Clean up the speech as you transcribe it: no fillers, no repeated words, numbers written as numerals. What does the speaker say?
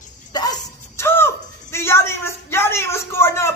That's tough. Nigga, y'all didn't even score nothing.